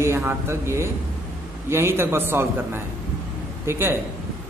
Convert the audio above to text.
यहाँ तक, ये यहीं तक बस सॉल्व करना है, ठीक है।